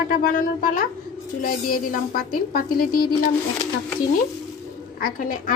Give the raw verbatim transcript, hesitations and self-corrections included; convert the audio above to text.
বানানোর পালা। চুলায় দিয়ে দিলাম পাতিল, পাতিলে দিয়ে দিলাম এক কাপ চিনি। এখানে।